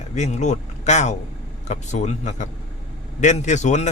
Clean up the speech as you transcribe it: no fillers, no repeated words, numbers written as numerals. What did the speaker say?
วิ่งรูด 9 กับ 0 นะครับ เด่นที่ 0 นะ